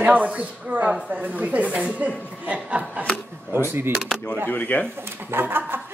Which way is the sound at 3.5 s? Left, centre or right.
Right.